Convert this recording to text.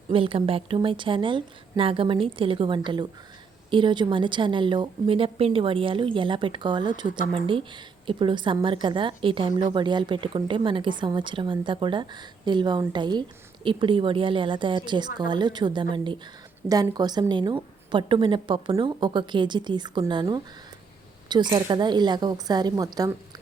Welcome back to my channel Nagamani Telugu వంటలు. ఈరోజు మన ఛానల్లో మినప్పిండి వడియాలు ఎలా పెట్టుకోవాలో చూద్దామండి. ఇప్పుడు సమ్మర్ కదా, ఈ టైంలో వడియాలు పెట్టుకుంటే మనకి సంవత్సరం అంతా కూడా నిల్వ ఉంటాయి. ఇప్పుడు ఈ వడియాలు ఎలా తయారు చేసుకోవాలో చూద్దామండి. దానికోసం నేను పట్టు మినప్పప్పును 1 కేజీ తీసుకున్నాను. చూసారు కదా, ఇలాగ ఒకసారి మొత్తం